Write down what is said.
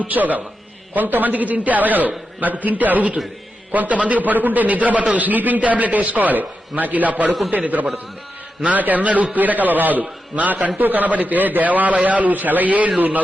కూర్చోగలను. కొంతమందికి తింటే అరగదు, నాకు తింటే అరుగుతుంది. కొంతమందికి పడుకుంటే నిద్ర పట్టదు, స్లీపింగ్ టాబ్లెట్ వేసుకోవాలి. నాకు ఇలా పడుకుంటే నిద్ర పడుతుంది. నాకెన్నడూ పీడకల రాదు. నాకంటూ కనబడితే దేవాలయాలు, సెలయేళ్లు,